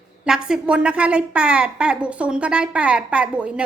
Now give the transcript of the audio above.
หลัก 10 บนนะคะเลข8 8บวก0ก็ได้8 8บวกอีก